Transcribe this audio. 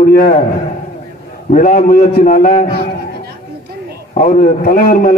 விடா முயற்சினால அவர் தலைவர் மேல.